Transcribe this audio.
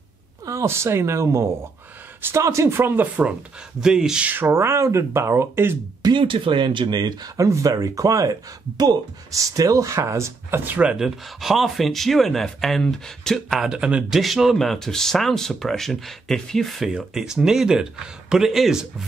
I'll say no more. Starting from the front, the shrouded barrel is beautifully engineered and very quiet, but still has a threaded half-inch UNF end to add an additional amount of sound suppression if you feel it's needed. But it is